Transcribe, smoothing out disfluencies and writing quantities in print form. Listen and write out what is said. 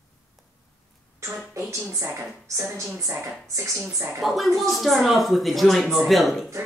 18 second, 17 second, 16 second. But we will start off with the joint mobility.